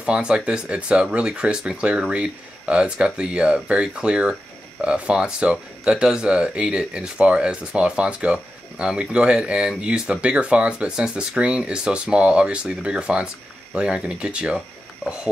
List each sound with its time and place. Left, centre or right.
0.0 s speech: centre